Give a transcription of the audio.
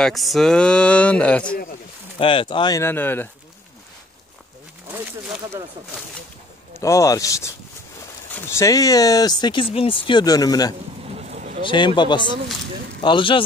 Yapacaksın. Evet. Evet, aynen öyle. Ama işte ne kadar satar? O var işte. 8000 istiyor dönümüne. Şeyin babası. Alacağız.